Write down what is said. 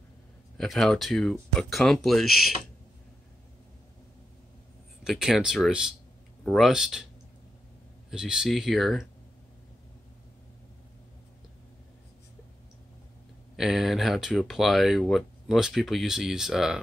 Of how to accomplish the cancerous rust, as you see here, and how to apply what most people use these